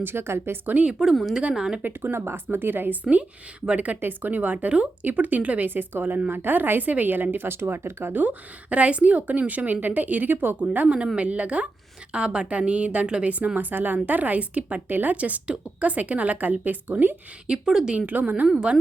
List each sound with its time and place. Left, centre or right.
0.0 s a woman's voice: right
0.7 s speech: right
1.5 s speech: centre
1.8 s a woman's voice: right
3.0 s a woman's voice: right
5.6 s a woman's voice: right
8.1 s a woman's voice: right
10.6 s a woman's voice: right
15.1 s a woman's voice: right
17.7 s speech: centre
17.9 s a woman's voice: right
18.5 s speech: right